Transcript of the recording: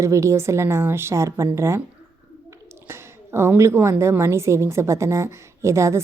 Videos எல்லாம் நான் share பண்ணுறேன். உங்களுக்கும் வந்து மணி சேவிங்ஸை பற்றின ஏதாவது.